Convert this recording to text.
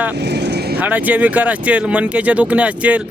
हाडाचे विकार असतील, मणक्याचे दुखणे असतील.